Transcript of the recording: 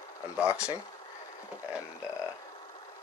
Unboxing, and.